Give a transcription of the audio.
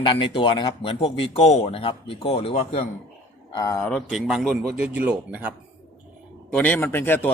ดันในตัวนะครับ เหมือนพวกวีโก้นะครับวีโก้หรือว่าเครื่อง รถเก๋งบางรุ่นรถยุโรปนะครับ ตัวนี้มันเป็นแค่ตัว